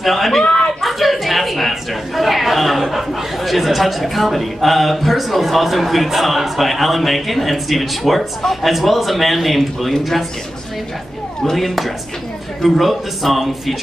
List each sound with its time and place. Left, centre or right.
0.0 s a woman's voice: centre
0.4 s speech: left
0.7 s a woman's voice: centre
11.4 s a woman's voice: centre